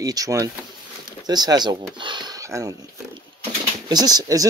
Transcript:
Each one. This has a, I don't, is this